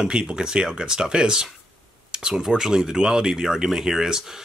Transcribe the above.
People can see how good stuff is. So unfortunately, the duality of the argument here is